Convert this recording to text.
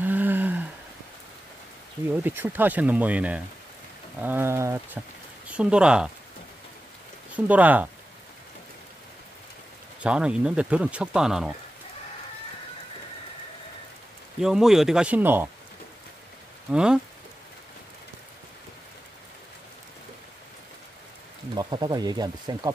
이 어디 출타하셨는 모양이네. 아, 참. 순돌아. 순돌아. 자는 있는데 들은 척도 안 하노. 이 어머니 어디 가신노? 응? 막 하다가 얘기하는데 쌩까.